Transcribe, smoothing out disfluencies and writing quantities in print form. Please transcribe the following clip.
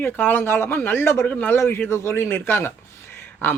காலங்காலமாக நல்லவர்கள் நல்ல விஷயத்தை சொல்லின்னு இருக்காங்க. ஆமாம்.